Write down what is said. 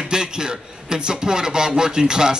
Daycare in support of our working class.